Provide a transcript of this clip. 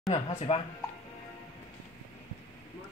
没有？他嘴巴。